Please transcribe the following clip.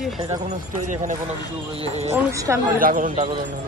এটা কোনো স্টেজ, এখানে কোনো কিছু অনুষ্ঠান হলে। জাগরণ টাগরণ।